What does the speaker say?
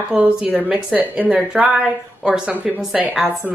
Apples, either mix it in there dry, or some people say add some